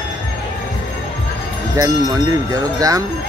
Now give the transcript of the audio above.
এতিয়া আমি মন্দিৰ ভিতৰত যাম।